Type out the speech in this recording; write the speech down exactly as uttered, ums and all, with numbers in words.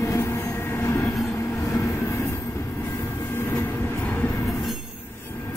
(no speech)